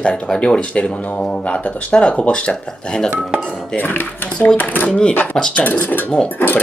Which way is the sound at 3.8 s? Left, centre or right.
Left.